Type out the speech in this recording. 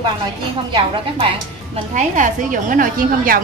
Bằng nồi chiên không dầu rồi các bạn. Mình thấy là sử dụng cái nồi chiên không dầu.